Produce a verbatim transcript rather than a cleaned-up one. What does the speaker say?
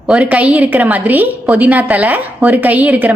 ஒரு கை இருக்கிற மாதிரி புதினா தழை, ஒரு கை இருக்கிற.